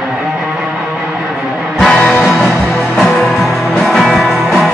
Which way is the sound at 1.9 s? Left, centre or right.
Centre.